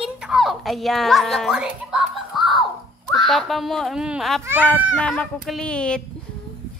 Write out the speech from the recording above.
Ayan. Si Papa ko! Si Papa mo, apat na makukulit.